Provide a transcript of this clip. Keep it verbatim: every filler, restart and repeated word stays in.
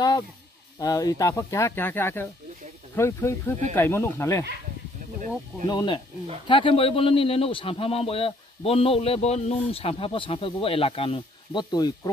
Ita pho keha keha keha khe phroi phroi phroi phroi kaimo nuk nale no ne kha khe bo bo ni le no sampha ma bo bo no le bo nun sampha po sampha bo elaka no bo toi।